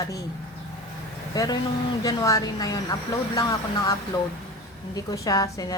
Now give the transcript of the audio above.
Pero nung January na yun, upload lang ako ng upload. Hindi ko siya.